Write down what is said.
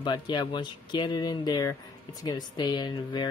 But yeah, once you get it in there, it's gonna stay in very